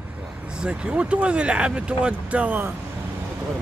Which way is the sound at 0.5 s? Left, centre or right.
Centre.